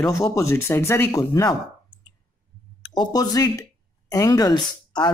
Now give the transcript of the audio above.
Of opposite sides are equal. Now opposite angles are